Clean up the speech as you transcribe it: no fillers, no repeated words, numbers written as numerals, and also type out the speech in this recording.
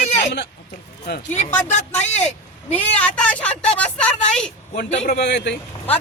ही पद्धत नाहीये. मी आता शांत बसणार नाही. कोणता प्रभाग आहे ताई?